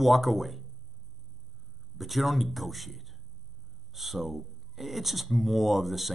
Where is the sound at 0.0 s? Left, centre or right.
Centre.